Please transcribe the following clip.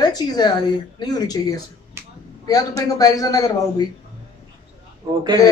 चीज़ है यार, ये नहीं होनी चाहिए ऐसे। या तो फिर कंपैरिजन ना करवाओ भाई। ओके।